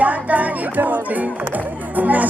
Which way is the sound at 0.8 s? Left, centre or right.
Right.